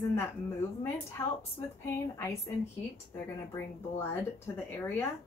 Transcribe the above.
That movement helps with pain, ice and heat, they're going to bring blood to the area.